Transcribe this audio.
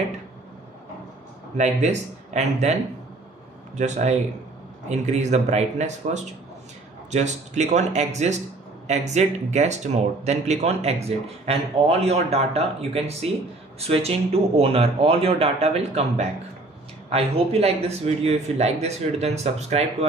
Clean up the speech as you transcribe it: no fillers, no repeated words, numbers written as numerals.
It like this, and then just I increase the brightness first. Just click on exit guest mode, then click on exit, and all your data you can see switching to owner. All your data will come back. I hope you like this video. If you like this video, then subscribe to our